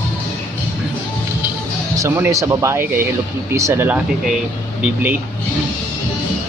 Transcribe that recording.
So mo ni sa babae kay Hello Kitty, sa lalaki kay Beyblade.